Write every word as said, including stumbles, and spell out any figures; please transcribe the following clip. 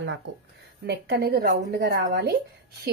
నాకు నెక్ అనేది రౌండ్గా రావాలి.